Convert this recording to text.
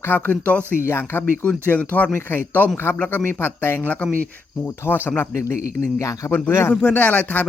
ข้าวขึ้นโต๊ะ4อย่างครับมีกุนเชียงทอดมีไข่ต้มครับแล้วก็มีผัดแตงแล้วก็มีหมูทอดสำหรับเด็กๆอีกหนึ่งอย่างครับเพื่อนๆเพื่อนๆได้อะไรทาน